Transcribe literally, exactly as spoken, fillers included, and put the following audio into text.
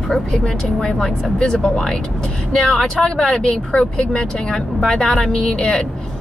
Pro-pigmenting wavelengths of visible light. Now, I talk about it being pro-pigmenting. I, by that I mean it.